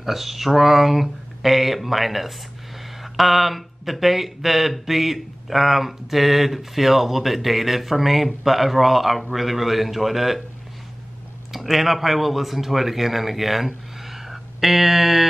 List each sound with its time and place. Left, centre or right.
0.0 s speech: centre
11.5 s speech: centre
14.0 s a sound: centre